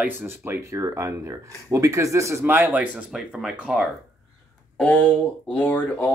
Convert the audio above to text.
License plate here on here. Well, because this is my license plate for my car. Oh, Lord.